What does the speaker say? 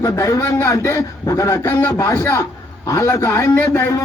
ఒక దైవంగా, అంటే ఒక రకంగా భాష వాళ్ళకు ఆయన్నే దైవం.